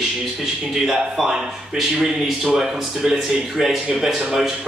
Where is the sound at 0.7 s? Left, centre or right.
Centre.